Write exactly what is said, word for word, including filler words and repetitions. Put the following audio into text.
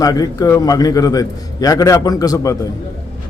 नागरिक अ, मागणी करत आहेत, याकडे आपण कसं पाहताय?